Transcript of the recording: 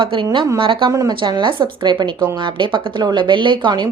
பார்க்குறீங்கன்னா மறக்காமல் நம்ம சேனலை சப்ஸ்கிரைப் பண்ணிக்கோங்க. அப்படியே பக்கத்தில் உள்ள பெல் ஐக்கானையும்.